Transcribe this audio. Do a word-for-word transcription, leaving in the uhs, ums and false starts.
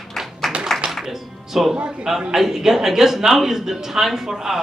Yes. So uh, I, guess, I guess now is the time for us.